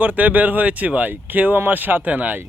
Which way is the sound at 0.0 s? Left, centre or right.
Right.